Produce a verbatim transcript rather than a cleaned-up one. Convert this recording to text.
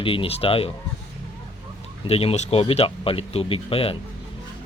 Linis tayo. And then yung Muscovy duck, palit tubig pa yan.